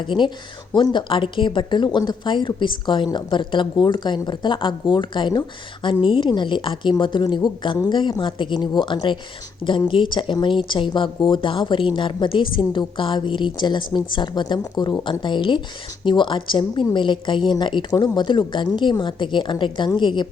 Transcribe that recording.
ಹಾಗೆಯೇ ಒಂದು ಅಡಿಕೆ ಬಟ್ಟಲು, ಒಂದು 5 ರುಪೀಸ್ ಕಾಯಿನ್ ಬರುತ್ತಲ್ಲ, ಗೋಲ್ಡ್ ಕಾಯಿನ್ ಬರುತ್ತಲ್ಲ, ಆ ಗೋಲ್ಡ್ ಕಾಯಿನು ಆ ನೀರಿನಲ್ಲಿ ಹಾಕಿ ಮೊದಲು ನೀವು ಗಂಗೆಯ ಮಾತೆಗೆ ನೀವು ಅಂದರೆ ಗಂಗೆ ಚ ಯಮುನೆ ಚೈವ ಗೋದಾವರಿ ನರ್ಮದೆ ಸಿಂಧು ಕಾವೇರಿ ಜಲಸ್ಮಿನ್ ಸರ್ವದಂ ಕುರು ಅಂತ ಹೇಳಿ ನೀವು ಆ ಚೆಂಬಿನ ಮೇಲೆ ಕೈಯನ್ನು ಇಟ್ಕೊಂಡು ಮೊದಲು ಗಂಗೆ ಮಾತೆಗೆ ಅಂದರೆ ಗಂಗೆಗೆ.